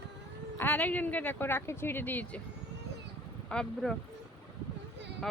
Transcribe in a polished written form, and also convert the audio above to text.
আরেকজনকে দেখো, রাখি ছিঁড়ে দিয়েছে। অভ্র।